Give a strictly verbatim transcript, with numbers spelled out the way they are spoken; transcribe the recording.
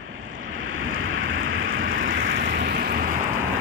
(no speech)